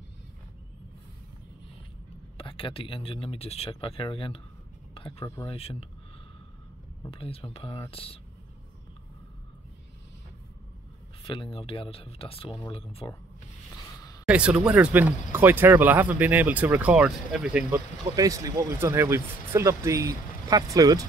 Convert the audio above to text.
Back at the engine, let me just check back here again. Pack preparation, replacement parts, filling of the additive, that's the one we're looking for. Okay, so the weather's been quite terrible. I haven't been able to record everything, but basically what we've done here, we've filled up the pack fluid.